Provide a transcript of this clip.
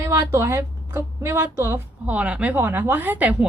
ไม่วาดตัวให้ก็ไม่วาดตัวก็พอนะไม่พอนะวาดให้แต่หัว